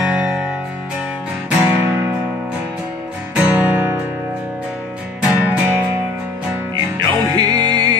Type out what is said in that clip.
You don't hear.